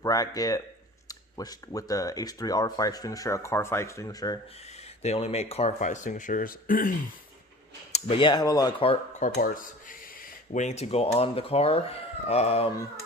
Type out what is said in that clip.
Bracket with the H3R fire extinguisher, a car fire extinguisher. They only make car fire extinguishers. But yeah, I have a lot of car parts waiting to go on the car.